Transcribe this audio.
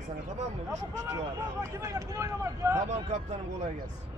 Sana tamam mı? 3,5 civarı. Rakibe yakın oynamak ya. Tamam kaptanım, kolay gelsin.